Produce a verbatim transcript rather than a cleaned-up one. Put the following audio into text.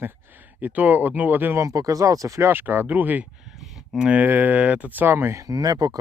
І то одну, один вам показав, це фляжка, а другий е, этот самий не показав.